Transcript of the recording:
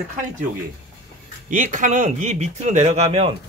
칸 있지, 여기. 이 칸은 이 밑으로 내려가면.